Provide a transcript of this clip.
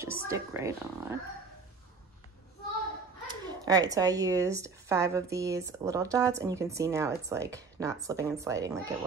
Just stick right on. All right, so I used 5 of these little dots, and you can see now it's like not slipping and sliding like it